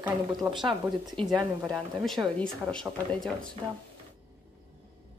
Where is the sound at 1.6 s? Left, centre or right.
Centre.